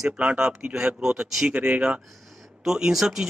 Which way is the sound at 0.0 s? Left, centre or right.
Centre.